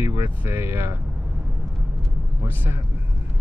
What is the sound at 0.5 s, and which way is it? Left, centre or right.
Speech, right.